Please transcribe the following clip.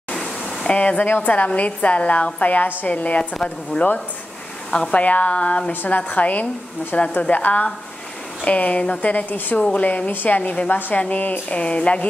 אז אני רוצה להמליץ על ההרפיה של הצבת גבולות, הרפיה משנת חיים, משנת תודעה, נותנת אישור למי שאני ומה שאני להגיד.